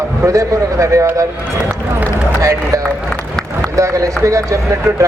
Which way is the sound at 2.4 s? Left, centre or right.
Right.